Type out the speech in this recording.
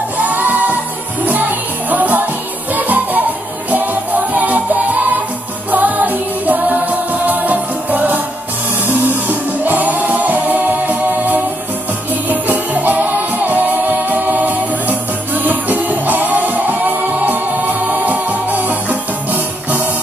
切ない想いすべて受け止めて恋のラスト。行くへ行くへ行くへ。